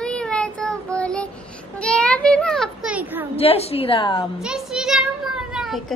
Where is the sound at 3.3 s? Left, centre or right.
Left.